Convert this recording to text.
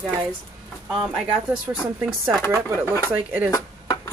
Guys, I got this for something separate, but it looks like it is.